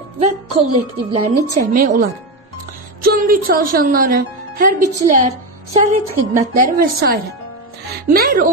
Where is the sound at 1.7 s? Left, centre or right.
Right.